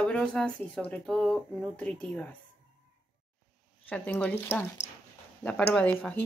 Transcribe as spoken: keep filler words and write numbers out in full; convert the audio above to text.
Sabrosas y sobre todo nutritivas. Ya tengo lista la parva de fajita.